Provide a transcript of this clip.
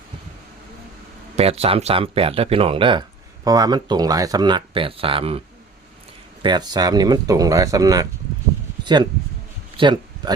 8338ได้อพี่น้องเด้อเพราะว่ามันตรงหลายสำนัก83 83นี่มันตรงหลายสำนัก เส้น เส้น